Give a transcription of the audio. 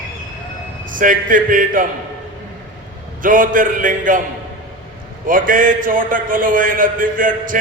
శక్తిపీఠం, జ్యోతిర్లింగం ఒకే చోట కొలువైన దివ్య.